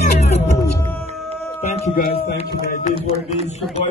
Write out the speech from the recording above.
Thank you guys, thank you man. It is what it is. Your boy.